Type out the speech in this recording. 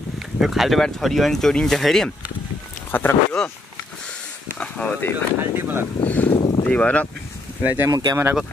यो खाल्टोबाट छरियो भने चोरिन्छ फेरि, खतरा हो। हो, त्यही भएर यसलाई चाहिँ म क्यामेराको।